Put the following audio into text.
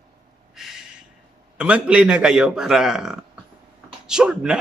Mag-play na kayo para solve na.